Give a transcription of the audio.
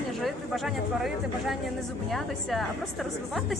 Жити, бажання творити, бажання не зупинятися, а просто розвиватися.